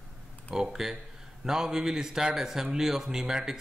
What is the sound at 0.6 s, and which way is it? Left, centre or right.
A man's voice, centre.